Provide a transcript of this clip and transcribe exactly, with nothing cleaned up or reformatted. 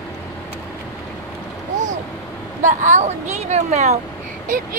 Ooh, the alligator mouth. It